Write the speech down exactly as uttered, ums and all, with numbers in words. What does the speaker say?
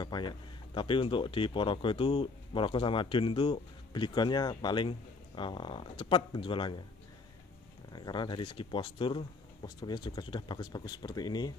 Banyak. Tapi untuk di Ponorogo itu, Ponorogo sama Madiun itu Bligonnya paling uh, cepat penjualannya. Nah, karena dari segi postur, posturnya juga sudah bagus-bagus seperti ini.